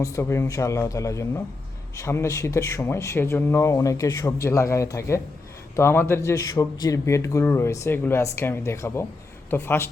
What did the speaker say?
সমস্ত প্রশংসা আল্লাহ তাআলার জন্য। সামনে শীতের সময়, সেজন্য অনেকে সবজি লাগায় থাকে। তো আমাদের যে সবজির বেডগুলো রয়েছে এগুলো আজকে আমি দেখাবো। তো ফার্স্ট।